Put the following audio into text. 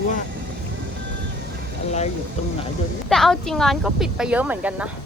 ว่า อะไรอยู่ตรงไหนเดี๋ยวนี้ แต่เอาจริงร้านก็ปิดไปเยอะเหมือนกันนะ